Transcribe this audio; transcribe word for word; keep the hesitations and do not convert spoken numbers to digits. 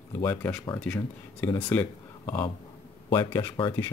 The wipe cache partition. So you're gonna select, um, wipe cache partition.